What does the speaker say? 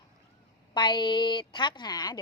ไปทักหา